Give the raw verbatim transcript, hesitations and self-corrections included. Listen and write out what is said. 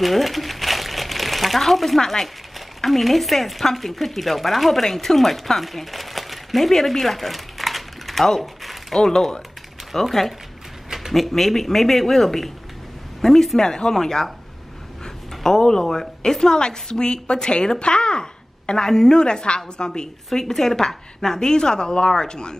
Good. Like, I hope it's not like, I mean, it says pumpkin cookie dough, but I hope it ain't too much pumpkin. Maybe it'll be like a, oh, oh Lord. Okay. Maybe, maybe it will be. Let me smell it. Hold on, y'all. Oh Lord. It smells like sweet potato pie. And I knew that's how it was gonna be. Sweet potato pie. Now, these are the large ones.